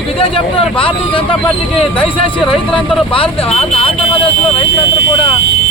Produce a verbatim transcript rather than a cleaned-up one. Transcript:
ఇదే చెప్తున్నారు భారతీయ జనతా పార్టీకి, దయచేసి రైతులందరూ, భారత ఆంధ్రప్రదేశ్లో రైతులందరూ కూడా.